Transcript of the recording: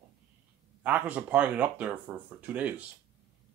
Actors are partying up there for 2 days.